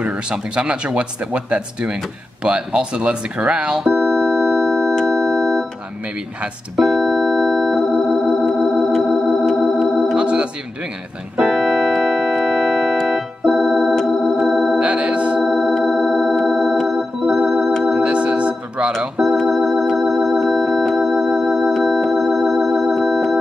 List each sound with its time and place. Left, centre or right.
0.3 s speech: centre
3.7 s keyboard: centre
6.8 s organ: centre
8.3 s music: centre
10.1 s organ: centre
11.4 s keyboard: centre
13.5 s organ: centre
14.8 s music: centre
15.4 s organ: centre
18.0 s organ: right
19.3 s organ: centre